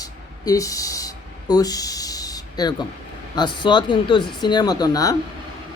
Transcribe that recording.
ইস, উস এরকম। আর সদ কিন্তু সিনের মতো না।